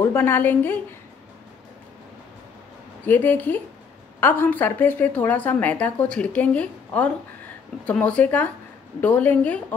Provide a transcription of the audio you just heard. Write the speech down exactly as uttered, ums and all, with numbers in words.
बना लेंगे। ये देखिए, अब हम सरफेस पे थोड़ा सा मैदा को छिड़केंगे और समोसे का डो लेंगे।